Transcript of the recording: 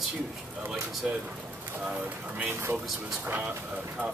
It's huge. Like you said, our main focus was Cobb.